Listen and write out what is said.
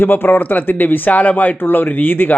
പ്രവർത്തനത്തിന്റെ വിശാലമായിട്ടുള്ള ഒരു രീതി.